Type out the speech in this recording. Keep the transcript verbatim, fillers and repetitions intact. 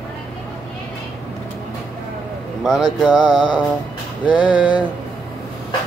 Monica. Yeah.